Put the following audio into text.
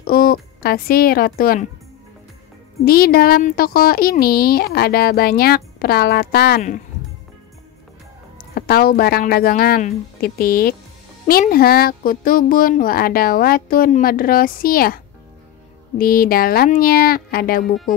Kasiratun. Di dalam toko ini ada banyak peralatan atau barang dagangan. Titik. Minha kutubun wa adawatun madrasiyah. Di dalamnya ada buku.